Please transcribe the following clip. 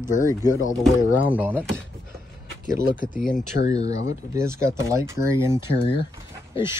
Very good all the way around on it. Get a look at the interior of it. It has got the light gray interior. It